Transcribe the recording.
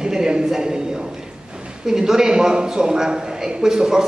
Per realizzare delle opere. Quindi dovremmo, insomma, e questo forse